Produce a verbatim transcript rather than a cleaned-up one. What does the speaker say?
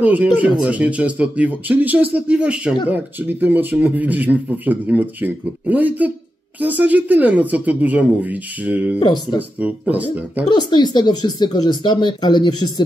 Różnią się właśnie częstotliwością, czyli częstotliwością, tak? Tak? Czyli tym, o czym mówiliśmy w poprzednim odcinku. No i to w zasadzie tyle, no co tu dużo mówić. Proste. Po prostu proste, tak? Proste i z tego wszyscy korzystamy, ale nie wszyscy.